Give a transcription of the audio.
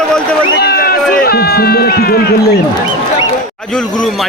বলতে বলতে কিন্তু একেবারে খুব সুন্দর একটি গোল করলেন। তাজুল গ্রুপ।